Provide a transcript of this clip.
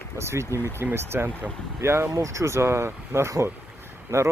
Освітнім якимось центрам. Я мовчу за народ. Народ.